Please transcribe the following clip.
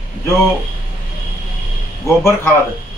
जो गोबर खाद।